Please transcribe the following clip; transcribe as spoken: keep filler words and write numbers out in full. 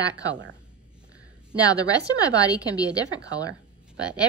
That color. Now the rest of my body can be a different color, but